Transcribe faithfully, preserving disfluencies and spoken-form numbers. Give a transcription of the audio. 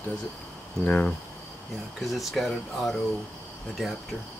Does it? No. Yeah, 'cause it's got an auto adapter.